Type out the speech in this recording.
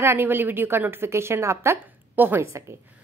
आने वाली वीडियो का नोटिफिकेशन आप तक पहुंच सके।